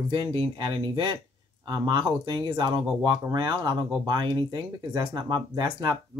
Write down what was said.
Vending at an event. My whole thing is I don't go walk around. I don't go buy anything because that's not